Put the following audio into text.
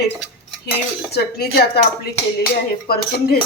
ही चटणी जी आता आपली केलेली आहे परतून घ्यायची.